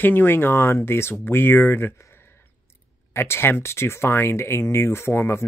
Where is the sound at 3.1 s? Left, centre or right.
Left.